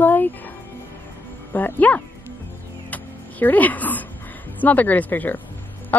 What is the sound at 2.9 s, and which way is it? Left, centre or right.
Music, left.